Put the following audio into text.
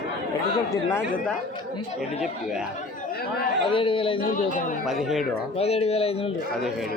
ఎట్లా చెప్తున్నా జత? ఎట్లా చెప్తివా? 17,500 చెబుతాను. 17. 17,500. 17.